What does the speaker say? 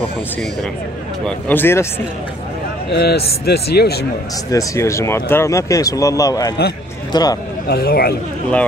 50 درهم تبارك. واش دايرة في السن؟ السداسيه والجموع. السداسيه والجموع. الضرر ما كاينش والله، الله اعلم. الضرر الله اعلم. الله.